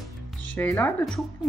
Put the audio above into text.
Şeyler de çok.